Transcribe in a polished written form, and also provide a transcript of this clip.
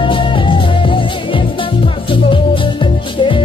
It's not possible to let you get.